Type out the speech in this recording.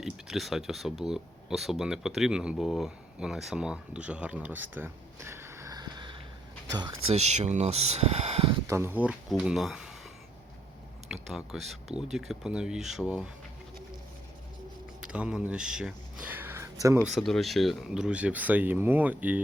І підрізати особо не потрібно, бо вона й сама дуже гарно росте. Так, це ще у нас тангор куна. Отак ось плодики понавішував. Там вони ще. Це ми все, до речі, друзі, все їмо і.